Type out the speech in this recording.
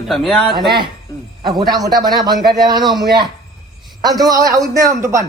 તમે આ અને આ ગોટા મોટા બના બંધ કરી દેવાનો અમુયા. આમ તો હવે આવું જ નહીં આમ તો પણ.